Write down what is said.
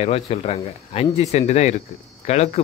ரூபா சொல்கிறாங்க. 5 சென்ட் தான் இருக்குது. கிழக்கு.